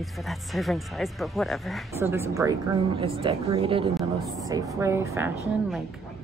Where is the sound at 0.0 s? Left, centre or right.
Centre.